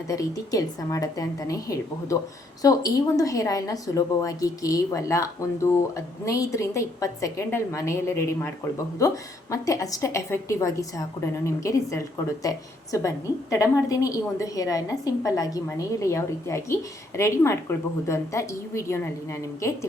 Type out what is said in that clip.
ರೀತಿ ಕೆಲಸ ಮಾಡುತ್ತೆ ಅಂತಲೇ ಹೇಳಬಹುದು. ಸೊ ಈ ಒಂದು ಹೇರ್ ಆಯಿಲ್ನ ಸುಲಭವಾಗಿ ಕೇವಲ ಒಂದು 15ರಿಂದ 20 ಸೆಕೆಂಡಲ್ಲಿ ಮನೆಯಲ್ಲೇ ರೆಡಿ ಮಾಡ್ಕೊಳ್ಬಹುದು ಮತ್ತು ಅಷ್ಟೇ ಎಫೆಕ್ಟಿವ್ ಆಗಿ ಸಹ ಕೂಡ ನಿಮಗೆ ರಿಸಲ್ಟ್ ಕೊಡುತ್ತೆ. ಸೊ ಬನ್ನಿ, ತಡ ಮಾಡ್ದೇನೆ ಈ ಒಂದು ಹೇರ್ ಆಯಿಲ್ನ ಸಿಂಪಲ್ಲಾಗಿ ಮನೆಯಲ್ಲೇ ಯಾವ ರೀತಿಯಾಗಿ ರೆಡಿ ಮಾಡ್ಕೊಳ್ಬಹುದು ಅಂತ ಈ ವಿಡಿಯೋನಲ್ಲಿ ನಾನು ನಿಮಗೆ.